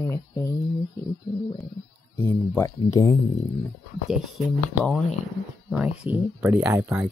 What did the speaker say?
A famous YouTuber. In what game? The Sims Bowling. You wanna see? Buddy, I